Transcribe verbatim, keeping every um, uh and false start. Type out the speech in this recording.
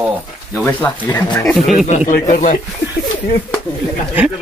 Ya wes lah. Selikur lah.